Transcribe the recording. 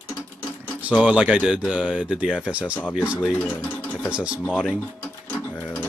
So like I did the FSS, obviously, FSS modding.